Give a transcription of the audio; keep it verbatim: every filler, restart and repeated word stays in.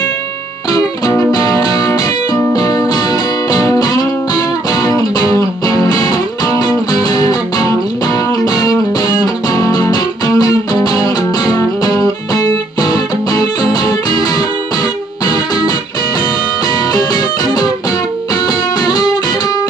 (no speech)